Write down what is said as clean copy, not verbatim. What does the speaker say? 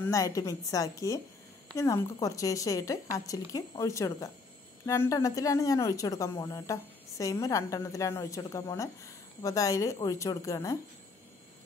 നന്നായിട്ട് മിക്സാക്കി. ഇനി നമുക്ക് കുറച്ചേശ്ശായിട്ട് അച്ചിലേക്ക് ഒഴിച്ചു കൊടുക്കാം. രണ്ടെണ്ണത്തിലാണ് ഞാൻ ഒഴിച്ചു കൊടുക്കാൻ പോകുന്നത് കേട്ടോ. സെയിം രണ്ടെണ്ണത്തിലാണ് ഒഴിച്ചു കൊടുക്കാൻ പോകുന്നത്. അപ്പോൾ അതതിൽ ഒഴിച്ചു കൊടുക്കുകയാണ്.